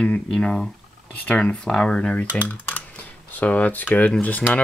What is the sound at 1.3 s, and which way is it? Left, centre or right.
Speech, left.